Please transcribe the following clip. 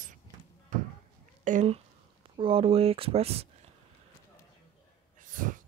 And Broadway Express.